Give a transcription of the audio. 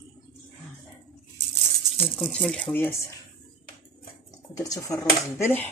انكم تملحوا ياسر. ودرتو في الروز البلح.